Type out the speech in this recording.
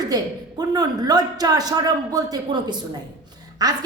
কোনো লজ্জা শরম বলতে কোনো কিছু নাই। আজকে।